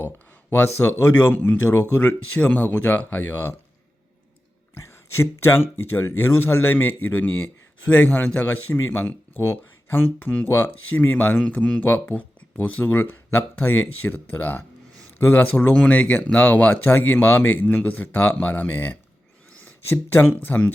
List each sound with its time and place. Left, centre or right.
0.5 s speech: left
4.7 s speech: left
20.1 s speech: left